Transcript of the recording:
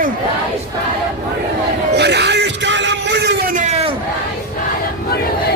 ഒരായുഷ്കാലം മുഴുവനോ.